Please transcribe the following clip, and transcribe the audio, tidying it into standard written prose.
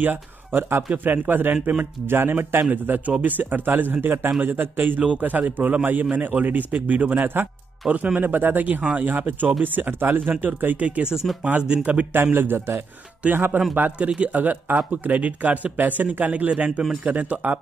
और आपके फ्रेंड के पास रेंट पेमेंट जाने में टाइम लग जाता है, 24 से 48 घंटे का टाइम लग जाता है। कई लोगों के साथ ये प्रॉब्लम आई है, मैंने ऑलरेडी इस पर एक वीडियो बनाया था और उसमें मैंने बताया था कि हाँ यहाँ पे 24 से 48 घंटे और कई कई केसेस में 5 दिन का भी टाइम लग जाता है। तो यहाँ पर हम बात करें कि अगर आप क्रेडिट कार्ड से पैसे निकालने के लिए रेंट पेमेंट कर रहे हैं तो आप